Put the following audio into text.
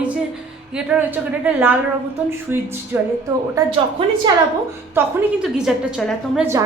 যে ইয়েটা রয়েছে ওখানে একটা লাল রঙ সুইচ জ্বলে, তো ওটা যখনই চালাবো তখনই কিন্তু গিজারটা চলে। আর তোমরা জানো।